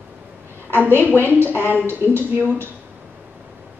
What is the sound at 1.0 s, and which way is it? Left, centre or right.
Speech, left.